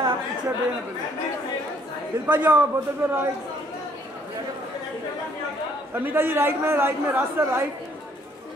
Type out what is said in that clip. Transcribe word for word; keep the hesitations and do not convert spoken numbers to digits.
आप पीछे हटिए ना पहले। शिल्पा जी आओ, both of you right. Amita ji right में, राइट में, रास्ता राइट।